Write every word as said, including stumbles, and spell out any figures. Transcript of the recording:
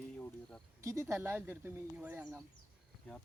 एवढी रात. किती थर लावेल तर तुम्ही हिवाळी हंगाम? ह्या.